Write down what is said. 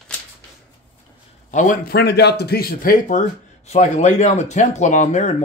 I went and printed out the piece of paper so I could lay down the template on there and